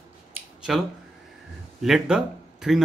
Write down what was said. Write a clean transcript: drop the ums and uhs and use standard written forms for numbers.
चलो, let the three.